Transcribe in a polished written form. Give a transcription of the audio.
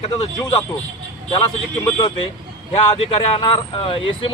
एखाद्याचा जीव जातो त्याला त्याची किंमत कळते. ह्या अधिकाऱ्यांना AC.